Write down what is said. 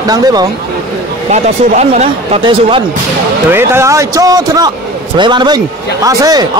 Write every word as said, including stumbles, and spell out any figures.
ដឹងទេបងបាទតសួរប្អិនមកណាតទេសួរប្អិនទៅទៅហើយចូលថ្នាក់ស្វេបានវិញប៉ាសេ។